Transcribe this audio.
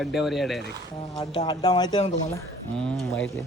अड्ड्यावर या डायरेक्ट. अड्डा अड्डा माहिती आहे ना तुम्हाला? माहिती आहे.